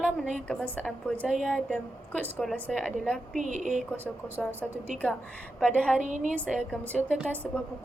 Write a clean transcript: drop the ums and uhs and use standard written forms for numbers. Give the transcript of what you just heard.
Menengah Kebangsaan Putrajaya dan kod sekolah saya adalah PEA 0013. Pada hari ini saya akan menceritakan sebuah buku.